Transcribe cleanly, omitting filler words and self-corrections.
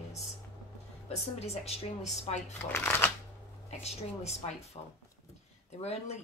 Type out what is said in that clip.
But somebody's extremely spiteful. Extremely spiteful. They're only